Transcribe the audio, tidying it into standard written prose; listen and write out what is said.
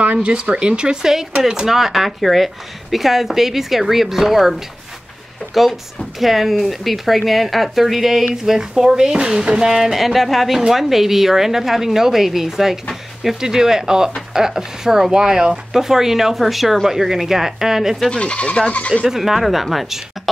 On just for interest's sake, but it's not accurate because babies get reabsorbed. Goats can be pregnant at 30 days with 4 babies and then end up having 1 baby or end up having no babies. Like, you have to do it for a while before you know for sure what you're gonna get. And it doesn't matter that much.